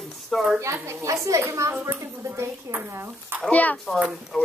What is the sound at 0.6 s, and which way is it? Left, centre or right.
Speech, right.